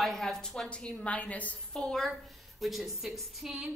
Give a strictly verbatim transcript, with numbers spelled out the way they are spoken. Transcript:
I have twenty minus four, which is sixteen.